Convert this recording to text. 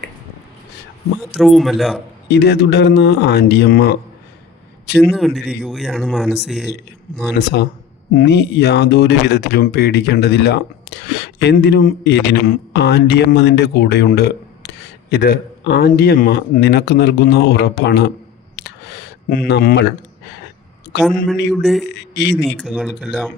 മാത്രവുമല്ല, ഇതേ തുടർന്ന് ആൻറ്റിയമ്മ ചെന്ന് കണ്ടിരിക്കുകയാണ് മാനസയെ. മാനസ, നീ യാതൊരു വിധത്തിലും പേടിക്കേണ്ടതില്ല. എന്തിനും ഏതിനും ആൻറ്റിയമ്മ നിന്റെ കൂടെയുണ്ട്. ഇത് ആൻറ്റിയമ്മ നിനക്ക് നൽകുന്ന ഉറപ്പാണ്. നമ്മൾ കൺമണിയുടെ ഈ നീക്കങ്ങൾക്കെല്ലാം.